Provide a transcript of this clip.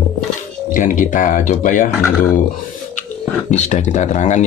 Dan kita coba ya, untuk ini sudah kita terangkan.